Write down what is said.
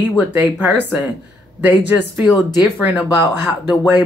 With a person. They just feel different about how the way.